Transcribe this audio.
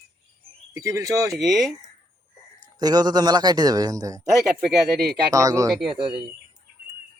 তুই কি বলছো কি? তো তো মেলা কাটে যাবে এখান থেকে। এই কাটবে কে যদি কাটলে পাগল। কাটিয়ে হতো।